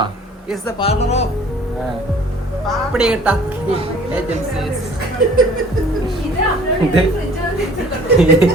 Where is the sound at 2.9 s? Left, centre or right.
Centre.